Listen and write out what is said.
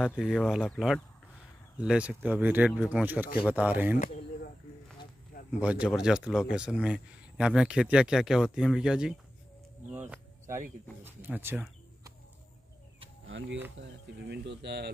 तो ये वाला प्लाट ले सकते हो। अभी रेट भी पहुंच करके बता रहे हैं। बहुत ज़बरदस्त लोकेशन में। यहाँ पे खेतियाँ क्या क्या होती हैं भैया जी? सारी खेती होती है। अच्छा, धान भी होता है, पिपरमिंट होता है।